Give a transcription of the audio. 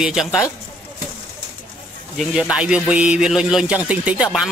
វាអញ្ចឹងទៅយើងយកដៃវាវីវាលុញលុញអញ្ចឹងតិចតិចទៅបាន។